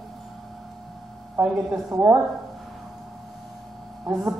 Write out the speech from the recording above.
If I can get this to work. This is a